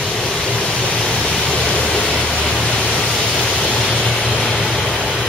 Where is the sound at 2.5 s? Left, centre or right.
Centre.